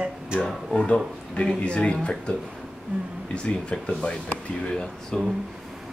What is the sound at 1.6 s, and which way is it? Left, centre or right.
Speech, left.